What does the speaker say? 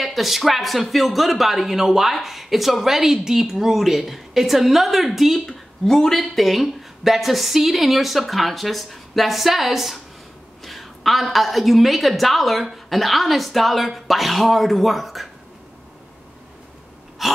The scraps and feel good about it. You know why? It's already deep rooted. It's another deep rooted thing that's a seed in your subconscious that says you make a dollar, an honest dollar, by hard work.